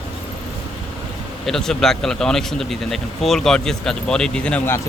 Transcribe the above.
এটা হচ্ছে ব্ল্যাক কালারটা, অনেক সুন্দর ডিজাইন দেখেন, ফুল গর্জিয়াস কাজ, বডি ডিজাইন এবং আঁচল।